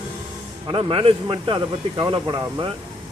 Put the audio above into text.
ஆனால் மேனேஜ்மெண்ட்டு அதை பற்றி கவலைப்படாமல்.